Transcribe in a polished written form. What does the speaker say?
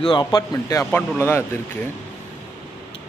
இது ஒரு அப்பார்ட்மெண்ட்டு. அப்பார்ட்மெண்ட்டில் தான் இது இருக்குது.